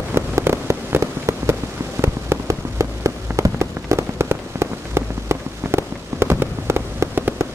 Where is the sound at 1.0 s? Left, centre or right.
Right.